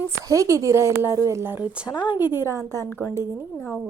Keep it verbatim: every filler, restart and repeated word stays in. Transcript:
ಹೇಗಿದ್ದೀರಾ ಎಲ್ಲರೂ? ಎಲ್ಲರೂ ಚೆನ್ನಾಗಿದ್ದೀರಾ ಅಂತ ಅಂದ್ಕೊಂಡಿದ್ದೀನಿ. ನಾವು.